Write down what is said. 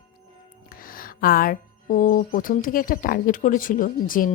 আর ও প্রথম থেকে একটা টার্গেট করেছিল যে।